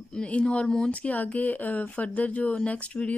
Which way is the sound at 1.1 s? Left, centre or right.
Left.